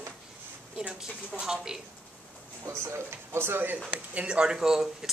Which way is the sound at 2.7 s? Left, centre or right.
Right.